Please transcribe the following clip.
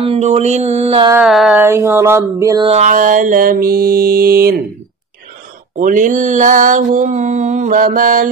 Alhamdulillahi rabbil alamin. Qulillahumma.